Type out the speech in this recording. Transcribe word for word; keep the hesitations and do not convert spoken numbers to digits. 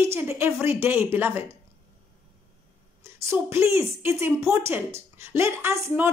Each and every day, beloved. So please, it's important. Let us not.